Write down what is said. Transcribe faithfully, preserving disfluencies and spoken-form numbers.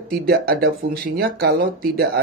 Tidak ada fungsinya kalau tidak.